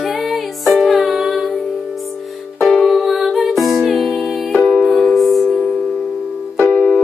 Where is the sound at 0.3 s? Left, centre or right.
Centre.